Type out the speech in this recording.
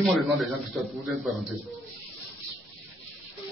Dis-moi le nom des gens qui t'ont pour une parenthèse.